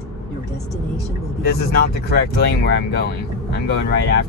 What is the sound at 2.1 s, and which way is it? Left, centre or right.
Speech, left.